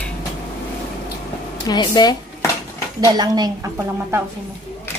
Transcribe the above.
Ngayo, be. Dalang neng, ako lang matao sa mo.